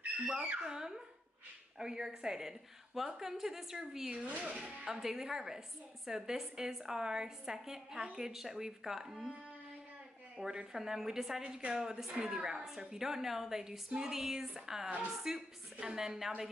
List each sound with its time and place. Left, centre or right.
0.4 s a woman's voice: centre
4.2 s speech: right
4.8 s a woman's voice: centre
10.3 s a woman's voice: centre